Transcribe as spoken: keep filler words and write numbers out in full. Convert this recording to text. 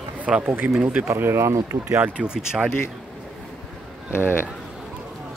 Fra pochi minuti parleranno tutti alti ufficiali. Eh,